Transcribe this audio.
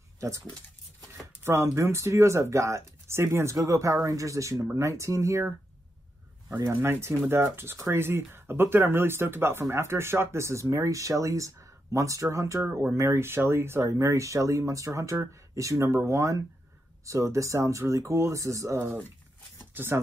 That's cool. From Boom Studios, I've got Sabian's Go-Go Power Rangers, issue number 19 here. Already on 19 with that, which is crazy. A book that I'm really stoked about from Aftershock. This is Mary Shelley's Monster Hunter, or Mary Shelley, sorry, Mary Shelley Monster Hunter, issue number 1. So this sounds really cool. This is just sounds